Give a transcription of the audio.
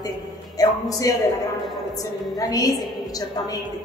È un museo della grande tradizione milanese, quindi certamente.